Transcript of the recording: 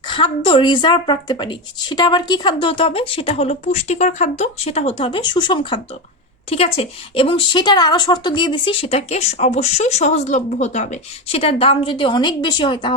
খাদ্য রিজার্ভ রাখতে পারি। সেটা আবার কি খাদ্য হতে হবে? সেটা হলো পুষ্টিকর খাদ্য, সেটা হতে হবে সুষম খাদ্য, ঠিক আছে? এবং সেটার আরও শর্ত দিয়ে দিছি, সেটাকে অবশ্যই সহজলভ্য হতে হবে। সেটার দাম যদি অনেক বেশি হয় তাহলে।